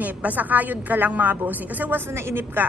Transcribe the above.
Basta kayod ka lang, mga bossing. Kasi once na nainip ka,